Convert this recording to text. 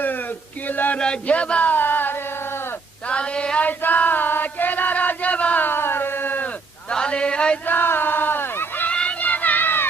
केला राज्य. बार चाले ऐसा केला राज्यभार, चाले ऐसा.